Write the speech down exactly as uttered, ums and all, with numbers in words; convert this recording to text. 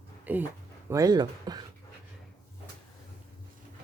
예, 와일로.